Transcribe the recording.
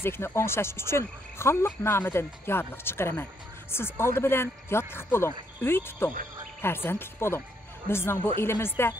ئوڭشاش ئۈچۈن خانلىق نامىدىن يارلىق چىقىرىمەن. سىز ئالدى بىلەن ياتلىق بولۇڭ، ئۆي تۇتۇڭ، پەرزەنتلىك بولۇڭ. بىزنىڭ بۇ ئېلىمىزدە.